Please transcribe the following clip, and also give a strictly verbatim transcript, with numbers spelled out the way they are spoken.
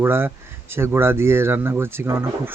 গোড়া, সে গোড়া দিয়ে রান্না করছি, কেননা খুব।